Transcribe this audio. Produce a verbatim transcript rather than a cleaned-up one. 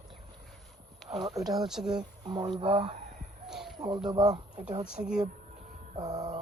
এটা হচ্ছে গিয়ে মলবা মলদোভা, এটা হচ্ছে গিয়ে।